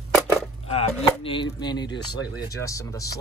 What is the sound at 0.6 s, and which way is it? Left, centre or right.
Speech, left.